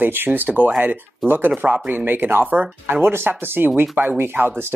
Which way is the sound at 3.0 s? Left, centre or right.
Right.